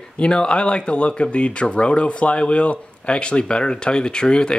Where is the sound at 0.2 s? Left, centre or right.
Left.